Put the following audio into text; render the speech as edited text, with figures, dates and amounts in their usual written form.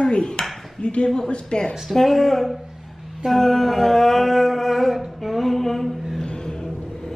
You did what was best. Okay?